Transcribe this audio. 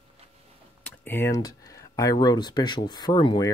And I wrote a special firmware.